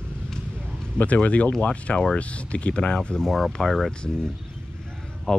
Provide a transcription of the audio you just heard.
But they were the old watchtowers to keep an eye out for the Moro pirates and all.